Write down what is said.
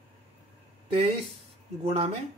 23 गुणा में।